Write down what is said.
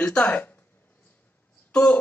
मिलता है तो।